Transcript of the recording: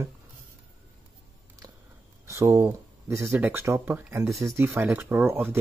So this is the desktop and this is the file explorer of the